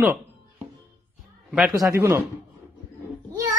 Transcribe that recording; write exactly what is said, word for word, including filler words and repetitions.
हो? ब्याटको साथी कुन हो?